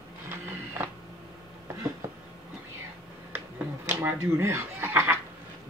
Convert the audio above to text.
Oh yeah. What am I do now?